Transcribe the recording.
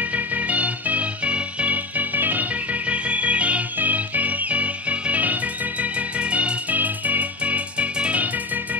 (no speech)